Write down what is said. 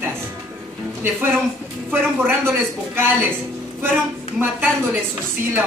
Le fueron borrándoles vocales, fueron matándoles sus sílabas.